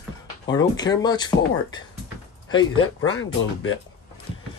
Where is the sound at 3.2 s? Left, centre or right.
Left.